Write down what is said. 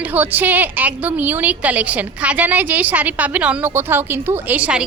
হচ্ছে একদম unique collection. খাজানায় যেই শাড়ি পাবেন অন্য কোথাও কিন্তু এই শাড়ি।